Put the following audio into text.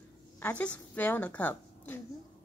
I just fell in the cup.